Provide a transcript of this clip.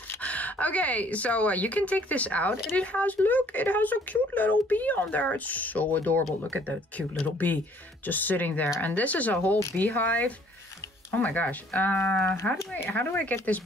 Okay, so you can take this out, and it has, look, it has a cute little bee on there. It's so adorable. Look at that cute little bee just sitting there. And this is a whole beehive. Oh my gosh. How do I get this